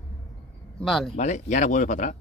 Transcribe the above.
Vale. ¿Vale? Y ahora vuelve para atrás.